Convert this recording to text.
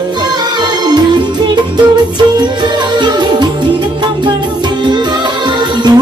ഞാനിതെടുത്തു വച്ചേ എന്റെ വെറ്റിലത്താമ്പളത്തിൽ.